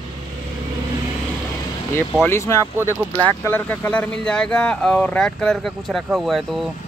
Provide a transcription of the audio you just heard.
ये पॉलिश में आपको देखो ब्लैक कलर का कलर मिल जाएगा और रेड कलर का कुछ रखा हुआ है, तो।